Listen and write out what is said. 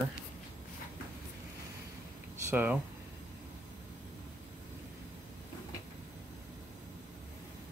So.